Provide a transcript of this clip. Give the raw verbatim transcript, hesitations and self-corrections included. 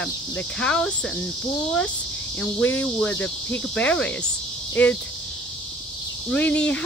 The cows and bulls, and we would pick berries. It really.